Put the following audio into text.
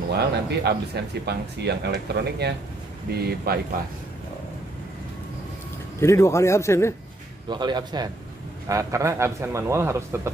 Manual nanti absensi pangsi yang elektroniknya di Pak Ipas. Jadi dua kali absen ya? Dua kali absen. Nah, karena absen manual harus tetap.